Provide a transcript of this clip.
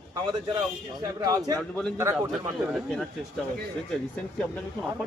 আমাদের যারা উকিল সাহেবরা আছেন, আপনি বলেন যে তারা কোর্টের মাধ্যমে। কেনার চেষ্টা হচ্ছে, যে রিসেন্টলি আপনাকে কোনো অফার?